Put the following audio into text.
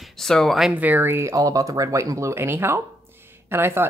So I'm very all about the red, white, and blue anyhow. And I thought